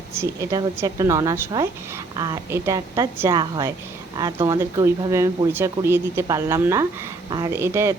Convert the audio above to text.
এটা হচ্ছে একটা ননাস হয়, আর এটা একটা যা হয়। আর তোমাদেরকে ওইভাবে আমি পরিচয় করিয়ে দিতে পারলাম না। আর এটা।